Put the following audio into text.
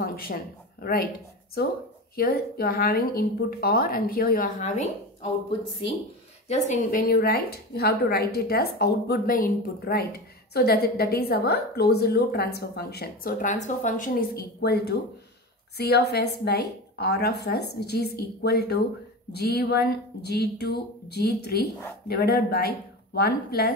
Function, right? So here you are having input R and here you are having output C. Just in when you write, you have to write it as output by input, right? So that is our closed loop transfer function. So transfer function is equal to C of S by R of S, which is equal to G1, G2, G3 divided by 1 plus